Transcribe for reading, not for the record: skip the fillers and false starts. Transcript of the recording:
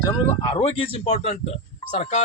ಜನರ ಆರೋಗ್ಯ is important. ಸರ್ಕಾರ.